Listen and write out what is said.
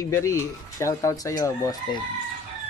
Delivery. Shoutout sa iyo, Boss Ted.